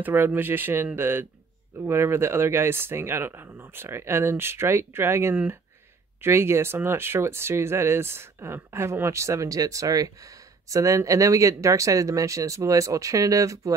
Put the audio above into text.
The Road Magician, the whatever the other guy's thing. I don't know. I'm sorry. And then Strike Dragon Dragias. I'm not sure what series that is. I haven't watched Sevens yet. Sorry. So then, and then we get Dark Side of Dimensions, Blue Eyes Alternative, Blue